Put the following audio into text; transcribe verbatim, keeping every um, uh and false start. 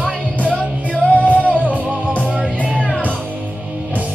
Find a cure, yeah!